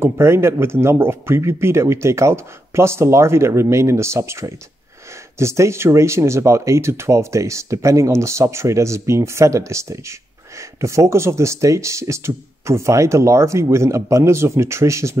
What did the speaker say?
Comparing that with the number of prepupae that we take out, plus the larvae that remain in the substrate. The stage duration is about 8 to 12 days, depending on the substrate that is being fed at this stage. The focus of this stage is to provide the larvae with an abundance of nutritious